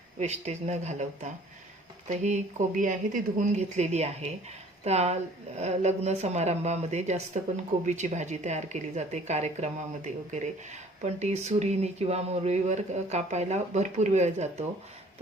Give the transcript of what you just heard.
Wastage न घालवता. तर ही कोबी आहे ती धुवून घेतलेली आहे. तर लग्न समारंभामध्ये जास्त करून कोबीची भाजी तयार केली जाते कार्यक्रमामध्ये वगैरे, पण ती सुरीनी किंवा मोरळीवर कापायला भरपूर वेळ जातो.